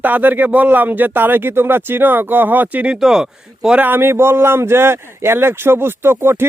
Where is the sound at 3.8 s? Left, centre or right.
Right.